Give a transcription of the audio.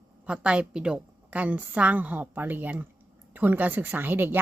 พระไตรปิฎกการสร้างหอประเรียน ทุนการศึกษาให้เด็กยาก